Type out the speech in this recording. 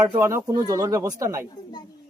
Part 1-ও কোনো জলের ব্যবস্থা নাই।